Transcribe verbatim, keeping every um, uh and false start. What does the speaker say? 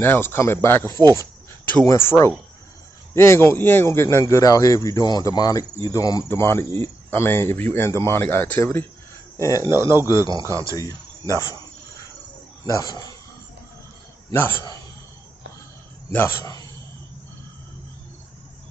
Now it's coming back and forth, to and fro. You ain't gonna, you ain't gonna get nothing good out here if you're doing demonic. You doing demonic. I mean, if you in demonic activity, yeah, no, no good gonna come to you. Nothing. Nothing. Nothing. Nothing.